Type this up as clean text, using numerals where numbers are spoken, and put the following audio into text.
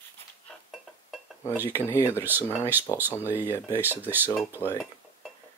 Well, as you can hear, there are some high spots on the base of this sole plate.